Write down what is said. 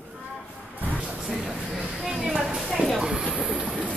선생님은 학생이요.